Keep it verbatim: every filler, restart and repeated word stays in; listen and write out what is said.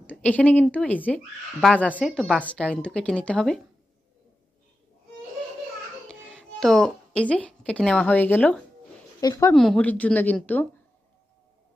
তো এখানে কিন্তু এই যে বাজ আছে, তো বাজটা কিন্তু কেটে নিতে হবে। তো এই যে কেটে নেওয়া হয়ে গেল। এরপর মুহুরির জন্য কিন্তু